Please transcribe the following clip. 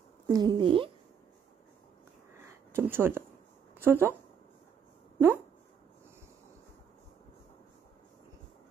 Lily, तुम सो जाओ, सो जाओ। नो।